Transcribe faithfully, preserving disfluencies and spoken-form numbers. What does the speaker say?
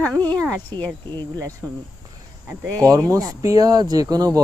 আমি হাসি আর কি এগুলা শুনি। কর্মস্পৃহা যে কোনো।